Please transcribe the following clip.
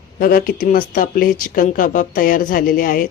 बघा किती मस्त आपले हे चिकन कबाब तयार झालेले आहेत.